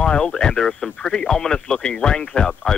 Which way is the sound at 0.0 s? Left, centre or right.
Left.